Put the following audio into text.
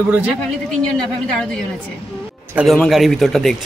পড়েছে। ফ্যামিলিতে তিনজন না, ফ্যামিলিতে আরো দুজন আছে। দাদু আমার গাড়ির ভিতরটা দেখছে।